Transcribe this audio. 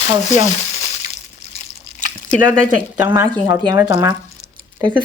ข้าวเที่ยง กินแล้วได้จังมา กินข้าวเที่ยงแล้วจังมา แต่คือ